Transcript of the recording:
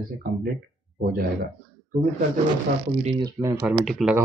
से कंप्लीट हो जाएगा। तो उम्मीद करते हैं दोस्तों आपको video useful informative लगा।